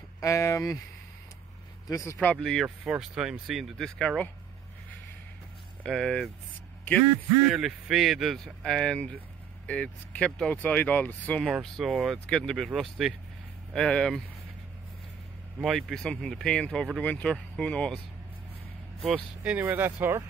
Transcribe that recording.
This is probably your first time seeing the disc harrow. It's getting fairly faded and it's kept outside all the summer, so it's getting a bit rusty. Might be something to paint over the winter, who knows. But anyway, that's her.